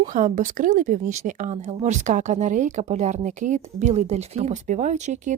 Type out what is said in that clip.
Безкрилий північний ангел, морська канарейка, полярний кит, білий дельфін або співаючий кит.